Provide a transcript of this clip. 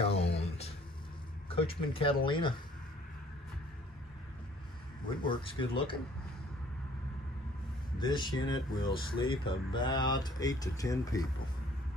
Owned Coachmen Catalina. Woodwork's good looking. This unit will sleep about 8 to 10 people.